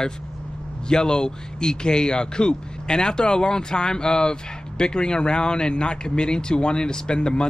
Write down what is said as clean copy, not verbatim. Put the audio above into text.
Yellow EK coupe. And after a long time of bickering around and not committing to wanting to spend the money,